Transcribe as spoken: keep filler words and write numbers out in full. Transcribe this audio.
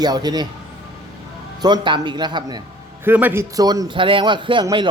ยวทีนี้ โซนต่ำอีกแล้วครับเนี่ย คือไม่ผิดโซนแสดงว่าเครื่องไม่